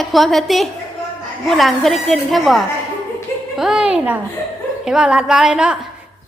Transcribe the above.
ความแท้ติ ผู้หลังคือได้กึนแท้บ่ เฮ้ยน่ะ เห็นว่ารัดว่าอะไรเนาะ.